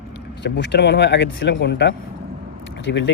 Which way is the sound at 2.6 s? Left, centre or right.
Left.